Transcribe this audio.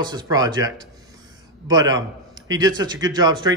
Else's project. But he did such a good job straightening.